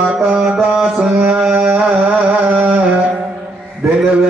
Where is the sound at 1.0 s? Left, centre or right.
Right.